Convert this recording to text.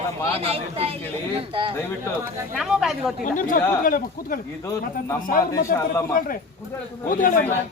ದಯವಿಟ್ಟು. ಈಗ ಇದು ನಮ್ಮ ದೇಶ ಅಲ್ಲಮ್ಮ.